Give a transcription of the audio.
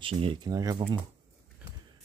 Aí que nós já vamos.